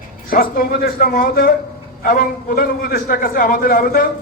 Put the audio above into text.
স্বাস্থ্য উপদেষ্টা মহোদয় এবং প্রধান উপদেষ্টার কাছে আমাদের আবেদন।